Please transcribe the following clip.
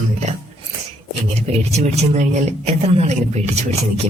ഒന്നുമില്ല. ഇങ്ങനെ പേടിച്ച് പേടിച്ച് നിന്ന് കഴിഞ്ഞാൽ എത്ര നാളിങ്ങനെ പേടിച്ച് പേടിച്ച് നിൽക്കും?